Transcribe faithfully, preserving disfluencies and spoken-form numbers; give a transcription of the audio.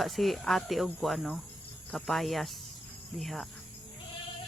Si ate og ano, kapayas diha.